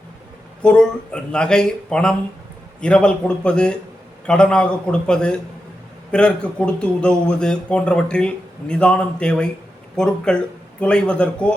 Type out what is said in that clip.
பொருள், நகை, பணம் இரவல் கொடுப்பது, கடனாக கொடுப்பது, பிறர்க்கு கொடுத்து உதவுவது போன்றவற்றில் நிதானம் தேவை. பொருட்கள் துளைவதற்கோ.